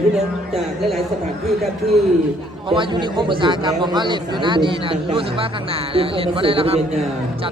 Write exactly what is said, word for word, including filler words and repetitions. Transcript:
พี่น้องจากหลาย ๆ สถานที่ครับที่ เพราะว่าอยู่ในคมอุตสาหกรรมของเขาเล่นอยู่หน้าดีนะรู้สึกว่าข้างหน้าเนี่ยเล่นบ่ได้แล้วครับ จัด